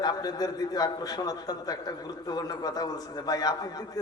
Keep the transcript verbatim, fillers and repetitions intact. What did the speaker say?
আপনাদের দ্বিতীয় আকর্ষণ অত্যন্ত একটা গুরুত্বপূর্ণ কথা বলছে যে ভাই, আপনি দ্বিতীয়।